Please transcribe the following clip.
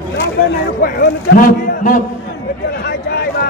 Bên này nó khỏe hơn. 1-1. Bên kia là hai chai ba.